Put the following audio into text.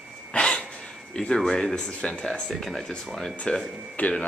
Either way, this is fantastic, and I just wanted to get it